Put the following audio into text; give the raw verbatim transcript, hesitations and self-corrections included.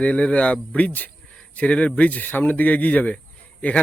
রেলের ব্রিজ, সে রেলের ব্রিজ সামনের দিকে এগিয়ে যাবে। এখানে।